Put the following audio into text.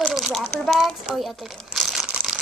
Little wrapper bags. Oh yeah, they do.